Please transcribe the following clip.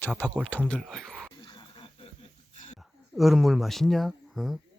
좌파 꼴통들. 아이고. 얼음물 맛있냐? 어?